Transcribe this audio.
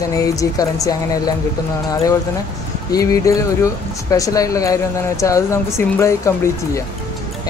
തന്നെ AG currency അങ്ങനെയെല്ലാം കിട്ടുന്നതാണ്. അതേപോലെ തന്നെ ഈ വീഡിയോയിൽ ഒരു സ്പെഷ്യലായിട്ടുള്ള കാര്യം എന്താണെന്ന് വെച്ചാൽ അത് നമുക്ക് സിമ്പിളായി കംപ്ലീറ്റ് ചെയ്യാം.